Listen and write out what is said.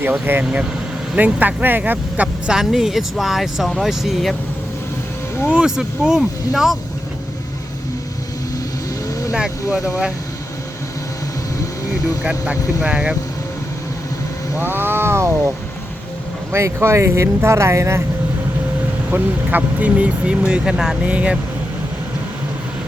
เตี๋ยวแทนครับหนึ่งตักแรกครับกับซานนี่ SY 204 ครับ อู้สุดบูมพี่น้อง อู้น่ากลัวแต่ว่า อู้ดูการตักขึ้นมาครับ ว้าว ไม่ค่อยเห็นเท่าไหร่นะ คนขับที่มีฝีมือขนาดนี้ครับ